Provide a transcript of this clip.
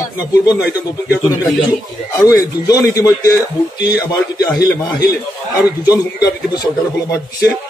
পূৰ্বত নাই, এতিয়া নতুনকৈ এজন আমি ৰাখিছোঁ। আৰু এই দুজন ইতিমধ্যে মূৰ্তি আমাৰ যেতিয়া আহিলে, মা আহিলে, আৰু দুজন হোমগাৰ্ড ইতিমধ্যে চৰকাৰৰ ফালৰ আমাক দিছে।